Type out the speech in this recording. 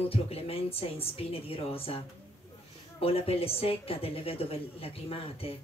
Nutro clemenza in spine di rosa. Ho la pelle secca delle vedove lacrimate.